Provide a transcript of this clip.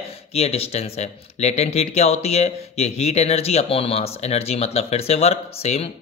कि ये डिस्टेंस है। लेटेंट हीट क्या होती है? ये heat energy upon mass, energy मतलब फिर से वर्क, सेम।